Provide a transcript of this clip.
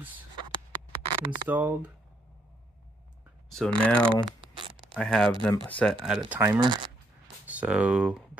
Installed. So now I have them set at a timer. So